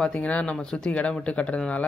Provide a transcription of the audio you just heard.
பார்த்தீங்கன்னா நம்ம சுற்றி இடம் விட்டு கட்டுறதுனால.